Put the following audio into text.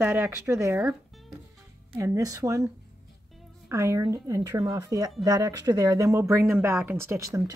That extra there, and this one, iron and trim off that extra there. Then we'll bring them back and stitch them.